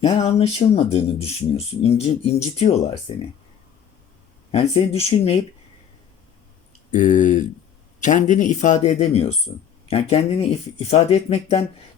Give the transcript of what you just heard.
Yani anlaşılmadığını düşünüyorsun. İncitiyorlar seni. Yani seni düşünmeyip kendini ifade edemiyorsun. Yani kendini ifade etmekten